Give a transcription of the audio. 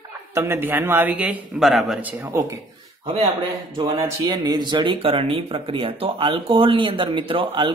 તમને ધ્યાનમાં આવી ગઈ? બરાબર છે, ઓકે. હવે આપણે જોવાના છીએ નિર્જળીકરણની પ્રક્રિયા. તો આલ્કોહોલની અંદર મિત્રો,